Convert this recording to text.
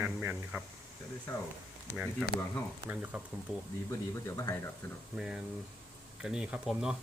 แม่นครับ จะได้เศร้า แม่น อยู่ที่ ครับ ดวงเฮา แม่นอยู่ครับผมปู่ ดีบ่ดีบ่เดี๋ยวบ่ให้ดอกสนุก แม่นก็นี่ครับผมเนาะ